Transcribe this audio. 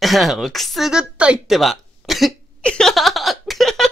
くすぐったいってば。